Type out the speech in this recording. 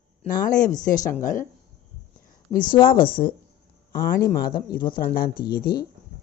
நாளைய விசேஷங்கள்: விசுவாவசு ஆனி மாதம் 22ஆம் தேதி.